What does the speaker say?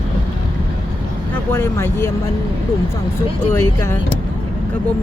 ถ้าบ่ได้มาเยี่ยมมันหลุมฝังศพเอยก็บ่ม